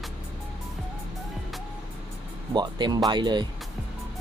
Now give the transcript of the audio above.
เบาะเต็มใบเลย